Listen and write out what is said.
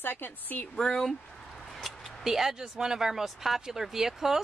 Second seat room. The Edge is one of our most popular vehicles.